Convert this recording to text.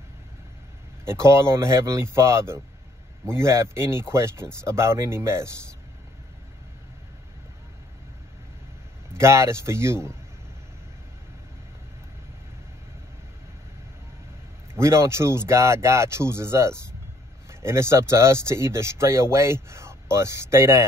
And call on the Heavenly Father when you have any questions about any mess. God is for you. We don't choose God, God chooses us. And it's up to us to either stray away or stay down.